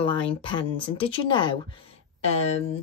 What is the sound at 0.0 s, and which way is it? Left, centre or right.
Speech, centre.